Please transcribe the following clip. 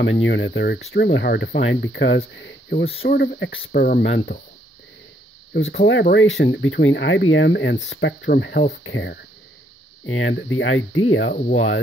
Unit. They're extremely hard to find because it was sort of experimental. It was a collaboration between IBM and Spectrum Healthcare. And the idea was